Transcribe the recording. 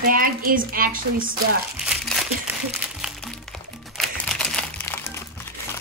Bag is actually stuck.